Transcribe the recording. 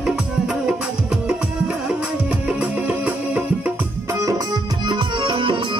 ভালোবাসবো তারে।